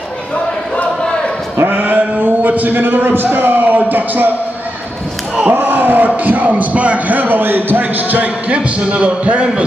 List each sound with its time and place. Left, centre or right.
1.6 s sheep: right
2.4 s a man's voice: right
5.5 s a sound: right
6.5 s a man's voice: right
7.1 s a man's voice: right
7.8 s a man's voice: right